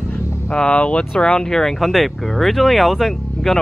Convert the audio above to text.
What's around here in Kondae-Ipguk. Originally, I wasn't gonna